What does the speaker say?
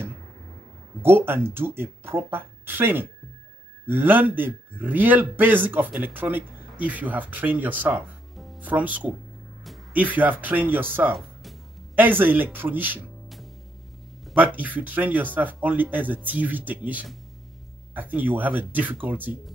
Go and do a proper training. Learn the real basic of electronic if you have trained yourself from school. If you have trained yourself as an electronician. But if you train yourself only as a TV technician, I think you will have a difficulty.